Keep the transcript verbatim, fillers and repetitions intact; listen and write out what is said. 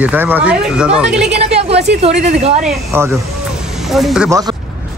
ये टाइम आते ज़्यादा हो गया। लेकिन अभी आपको वैसे ही थोड़ी देर दिखा रहे हैं। आ जाओ। अरे बस।